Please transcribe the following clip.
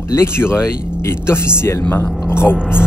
L'écureuil est officiellement rose.